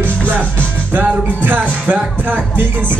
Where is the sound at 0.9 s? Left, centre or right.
Right.